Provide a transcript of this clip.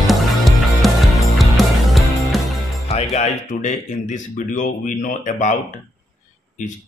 Hi guys, today in this video we know about